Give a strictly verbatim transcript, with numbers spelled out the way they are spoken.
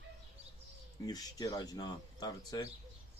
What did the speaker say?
niż ścierać na tarce.